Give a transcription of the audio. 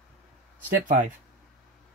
Step 5.